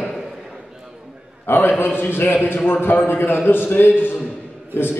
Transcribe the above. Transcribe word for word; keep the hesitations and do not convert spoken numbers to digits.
All right, folks, these athletes have worked hard to get on this stage. This